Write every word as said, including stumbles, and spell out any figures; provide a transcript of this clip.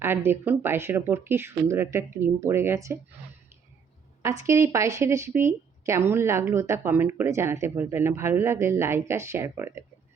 আর দেখুন পায়েসের ওপর কি সুন্দর একটা ক্রিম পড়ে গেছে। আজকের এই পায়েসের রেসিপি কেমন লাগলো তা কমেন্ট করে জানাতে ভুলবেন না। ভালো লাগলে লাইক আর শেয়ার করে দেবেন।